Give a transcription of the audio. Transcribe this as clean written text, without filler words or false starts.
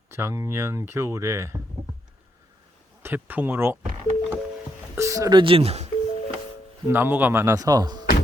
작년 겨울에 태풍으로 쓰러진 나무가 많아서.